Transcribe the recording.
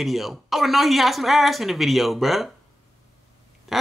Video. I would have known he had some ass in the video, bruh.